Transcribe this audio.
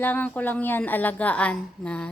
Kailangan ko lang yan alagaan na.